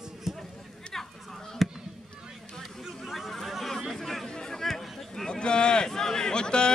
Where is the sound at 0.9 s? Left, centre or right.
Centre.